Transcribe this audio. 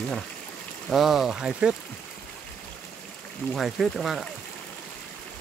Hay phết. Đu hay phết các bác ạ.